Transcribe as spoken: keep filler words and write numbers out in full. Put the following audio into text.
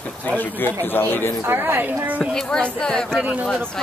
Things are good because I'll eat anything. All right. Hey, where's the rubber gloves?